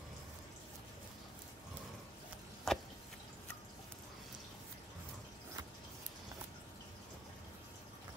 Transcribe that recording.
(no speech)